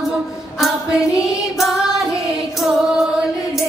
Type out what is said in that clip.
अपनी बाहें खोल।